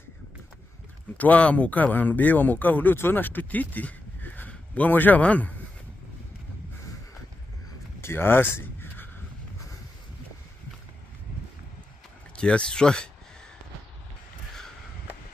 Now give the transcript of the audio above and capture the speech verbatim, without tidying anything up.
Mtwa moka banu bewa moka hule utsona shitutiti. Bwa moja banu. Kiasi. Kiasi swafi.